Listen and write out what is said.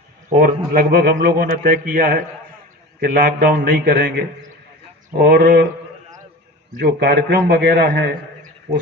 और लगभग हम लोगों ने तय किया है कि लॉकडाउन नहीं करेंगे और जो कार्यक्रम वगैरह हैं वो।